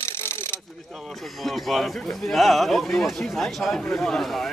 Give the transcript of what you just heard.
Ja.